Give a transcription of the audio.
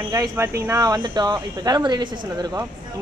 Guys பார்த்தீங்கன்னா வந்துட்டோம். இப்போ பெரம்பூர் ரயில்வே ஸ்டேஷன் வந்திருக்கோம்.